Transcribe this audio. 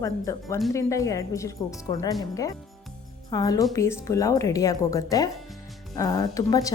1ರಿಂದ 2 whistle ಕೂಗಿಸ್ಕೊಂಡ್ರೆ ನಿಮಗೆ ಆಲೂ piece pulao ರೆಡಿಯಾಗೋಗುತ್ತೆ. ತುಂಬ.